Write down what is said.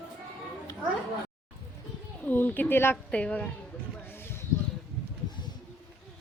ऊन किती लागतंय बघा.